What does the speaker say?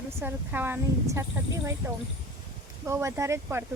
Sir ખાવાની ઈચ્છા થતી હોય તો બહુ વધારે જ પડતું.